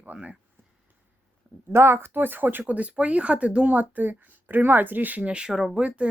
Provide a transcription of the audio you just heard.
Вони. Да, хтось хоче кудись поїхати, думати, приймають рішення, що робити.